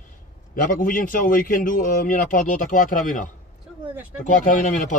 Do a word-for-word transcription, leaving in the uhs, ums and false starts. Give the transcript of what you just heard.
Já pak uvidím třeba o víkendu, mě napadlo taková kravina. Co hledáš? Taková kravina mě napadla.